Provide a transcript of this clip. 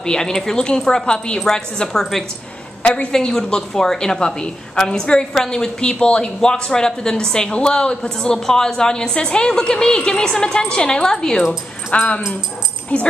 I mean, if you're looking for a puppy, Rex is a perfect everything you would look for in a puppy. He's very friendly with people. He walks right up to them to say hello. He puts his little paws on you and says, hey, look at me, give me some attention, I love you. He's